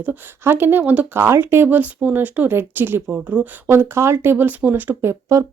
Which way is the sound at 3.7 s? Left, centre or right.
Right.